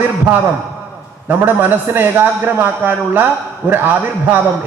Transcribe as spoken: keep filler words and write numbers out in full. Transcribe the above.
ആവിർഭാവം, നമ്മുടെ മനസ്സിനെ ഏകാഗ്രമാക്കാനുള്ള ഒരു ആവിർഭാവം.